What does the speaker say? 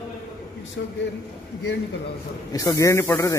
इसका गियर नहीं कर रहा था सर। इसका गियर नहीं पड़ रहे थे।